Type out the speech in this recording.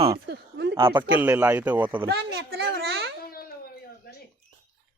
ఆ పక్కెళ్ళి లాగితే పోతుంది. ఎత్తలేవురా.